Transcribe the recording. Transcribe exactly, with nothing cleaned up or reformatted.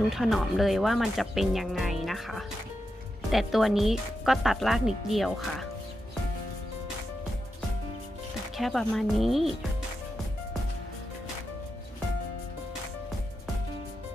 ถนอมเลยว่ามันจะเป็นยังไงนะคะ แต่ตัวนี้ก็ตัดรากนิดเดียวค่ะ ตัดแค่ประมาณนี้